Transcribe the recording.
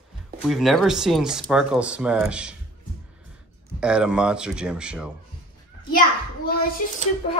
We've never seen Sparkle Smash at a Monster Jam show. Yeah, well, it's just super